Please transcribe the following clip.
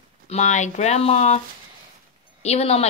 My grandma, even though my